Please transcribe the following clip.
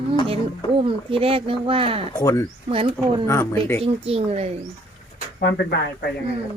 เห็นอุ้มที่แรกนึกว่า คน เหมือนคน เหมือนเด็ก จริง ๆ เลย ความเป็นมาไปยังไงครับ